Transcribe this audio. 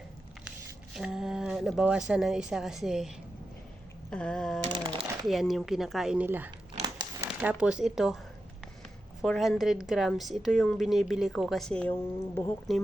Nabawasan ng isa kasi yan yung kinakain nila. Tapos ito, 400 grams. Ito yung binibili ko kasi yung buhok ni